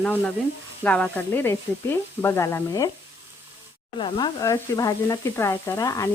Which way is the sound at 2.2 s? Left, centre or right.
Centre.